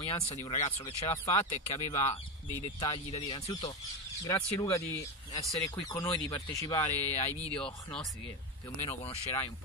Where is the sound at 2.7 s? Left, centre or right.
Centre.